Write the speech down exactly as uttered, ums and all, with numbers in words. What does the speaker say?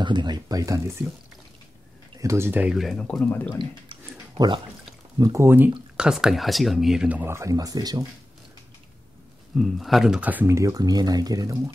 船がいっぱいいたんですよ。江戸時代ぐらいの頃まではね。ほら、向こうにかすかに橋が見えるのがわかりますでしょ。うん、春の霞でよく見えないけれども。